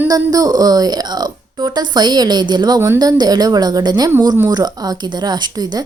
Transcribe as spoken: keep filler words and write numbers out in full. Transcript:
ಒಂದೊಂದು total five ಎಳೆ ಇದೆಯಲ್ವ, ಒಂದೊಂದು ಎಳೆ ಒಳಗಡೆನೆ ಮೂರು ಮೂರು ಹಾಕಿದ್ದಾರೆ, ಅಷ್ಟು ಇದೆ.